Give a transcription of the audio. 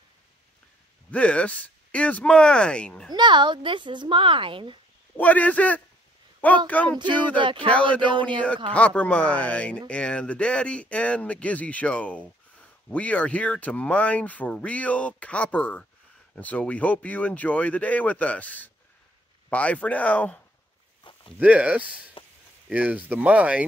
This is mine. No, this is mine. What is it? Welcome to the Caledonia Copper Mine and the Daddy and McGizzy Show. We are here to mine for real copper, and so we hope you enjoy the day with us. Bye for now. This is the mine.